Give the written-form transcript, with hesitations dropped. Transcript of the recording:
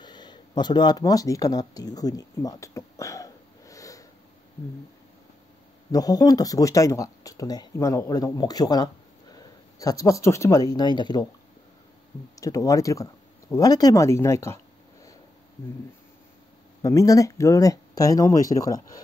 まあそれは後回しでいいかなっていうふうに、今ちょっと、うん。のほほんと過ごしたいのが、ちょっとね、今の俺の目標かな。殺伐としてまでいないんだけど、ちょっと追われてるかな。追われてまでいないか。うん。まあ、みんなね、いろいろね、大変な思いしてるから、